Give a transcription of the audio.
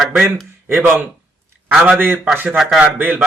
রাখবেন এবং আমাদের পাশে থাকার বেল।